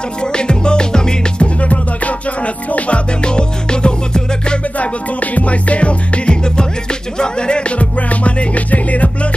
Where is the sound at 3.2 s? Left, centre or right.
Left.